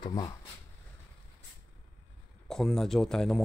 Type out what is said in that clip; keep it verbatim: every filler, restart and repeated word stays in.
とまあこんな状態のも。